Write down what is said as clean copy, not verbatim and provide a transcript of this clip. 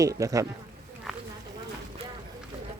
นะครับ